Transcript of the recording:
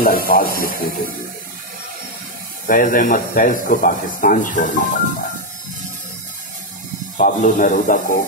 अल्फाज लिखने के लिए। फैज़ अहमद फैज़ को पाकिस्तान छोड़ना पड़ता है, पाब्लो नेरुदा को।